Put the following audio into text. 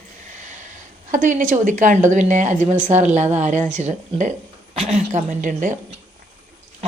അത് പിന്നെ ചോദിക്കാനുണ്ടത് പിന്നെ അജ്മൽ സാറല്ലാതെ ആരാന്ന് വെച്ചിട്ടുണ്ട് കമന്റ് ഉണ്ട്.